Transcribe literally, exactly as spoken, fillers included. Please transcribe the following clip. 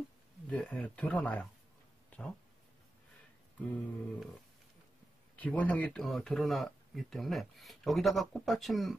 이제 예, 드러나요. 그죠? 그 기본형이 어, 드러나기 때문에 여기다가 꽃받침.